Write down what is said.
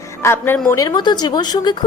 আপনার মনের মতো জীবনসঙ্গী।